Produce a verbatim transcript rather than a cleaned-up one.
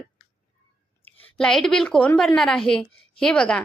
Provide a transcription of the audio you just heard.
Light bill कोण भरणार आहे? हे बघा.